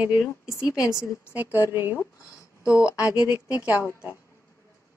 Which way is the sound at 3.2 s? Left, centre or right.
Centre.